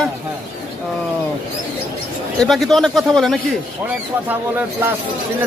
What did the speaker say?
এই পাখি তো অনেক কথা বলে নাকি? অনেক কথা বলে, প্লাস।